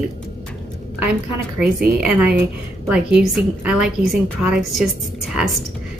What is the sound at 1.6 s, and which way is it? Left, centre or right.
A woman's voice, centre.